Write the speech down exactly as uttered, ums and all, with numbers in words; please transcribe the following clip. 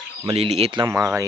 Maliliit lang mga.